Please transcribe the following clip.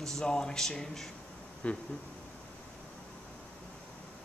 This is all on exchange. Mm-hmm.